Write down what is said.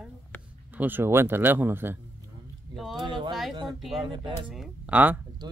Pucha, buen teléfono, sí. Todos los iPhone tienen también. ¿Ah?